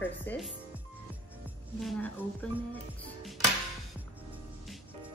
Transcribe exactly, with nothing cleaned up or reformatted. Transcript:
Purses. I'm gonna open it.